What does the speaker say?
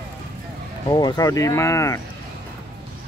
โอ้ข้าวดีมาก